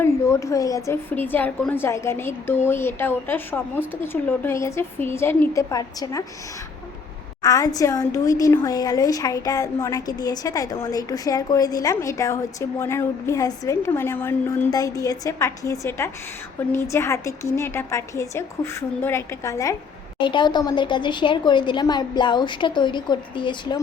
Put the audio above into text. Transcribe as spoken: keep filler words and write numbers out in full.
Load হয়ে গেছে, ফ্রিজে আর কোনো জায়গা নেই, দই এটা ওটা সমস্ত কিছু লোড হয়ে গেছে, ফ্রিজ আর নিতে পারছে না। আজ দুই দিন হয়ে গেল এই শাড়িটা মনাকে দিয়েছে, তাই তোমাদের একটু শেয়ার করে দিলাম। এটা হচ্ছে মনার উডবি হাজব্যান্ড, মানে আমার নন্দাই দিয়েছে, পাঠিয়েছে এটা, ও নিজে হাতে কিনে এটা পাঠিয়েছে। খুব সুন্দর একটা কালার, এটাও তোমাদের কাছে শেয়ার করে দিলাম। আর ব্লাউজটা তৈরি করতে দিয়েছিল।